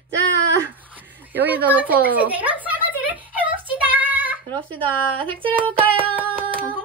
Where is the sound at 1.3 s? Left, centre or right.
Centre.